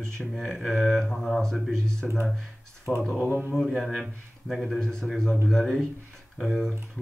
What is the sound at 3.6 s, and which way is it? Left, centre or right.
A man's voice, centre.